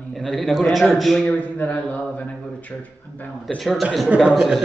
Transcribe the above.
And I go to church. I'm doing everything that I love, and I go to church. I'm balanced. The church is what balances.